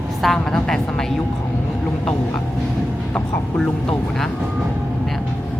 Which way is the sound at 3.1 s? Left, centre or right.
Centre.